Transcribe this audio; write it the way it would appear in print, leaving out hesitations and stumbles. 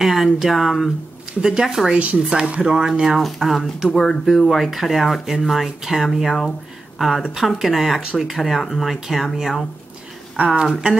And the decorations I put on now, the word boo I cut out in my Cameo. The pumpkin I actually cut out in my Cameo. And